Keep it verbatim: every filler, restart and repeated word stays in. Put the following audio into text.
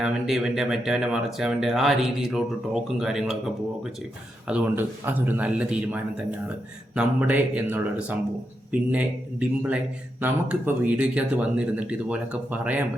അവന്റെ ഇവന്റെ മറ്റവന്റെ മറിച്ച് അവന്റെ ആ രീതിയിലോട്ട് ടോക്കും കാര്യങ്ങളൊക്കെ പോവുകയൊക്കെ ചെയ്യും. അതുകൊണ്ട് അതൊരു നല്ല തീരുമാനം തന്നെയാണ് നമ്മുടെ എന്നുള്ളൊരു സംഭവം. പിന്നെ ഡിംപിളെ, നമുക്കിപ്പോൾ വീഡിയോയ്ക്കകത്ത് വന്നിരുന്നിട്ട് ഇതുപോലൊക്കെ പറയാൻ പറ്റും.